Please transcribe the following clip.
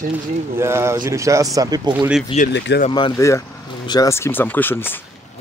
Yeah, we shall ask some people who live here, like the other man there. We shall ask him some questions.